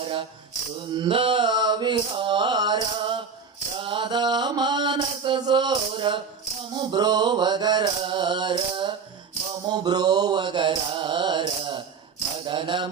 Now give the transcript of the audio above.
బృంద విహార రాధా మానస సోర మము బ్రోవగరార, మము బ్రోవగరార మదన.